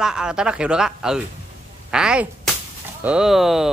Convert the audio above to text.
Tới đó khều được á. Ừ. Hai. Ừ.